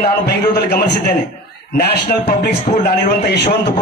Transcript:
ನಾನು ಬೆಂಗಳೂರಲ್ಲಿ ಗಮನಿಸಿದ್ದೇನೆ. National public school ನಾನಿರುವಂತಹ Yeshwanthpur.